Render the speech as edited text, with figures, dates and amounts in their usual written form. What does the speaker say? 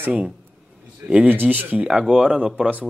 Sim. Ele diz que agora, no próximo